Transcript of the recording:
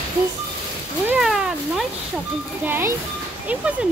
We are at night shopping today. It was a